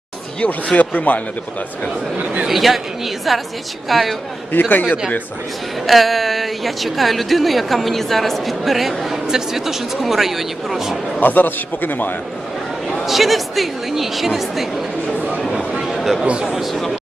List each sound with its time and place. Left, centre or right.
0.7 s a man's voice: left
2.4 s speech: centre
4.5 s a man's voice: left
5.9 s speech: centre
11.1 s a man's voice: left
13.0 s speech: centre
15.9 s a sound: centre
16.3 s speech: right
16.5 s speech: centre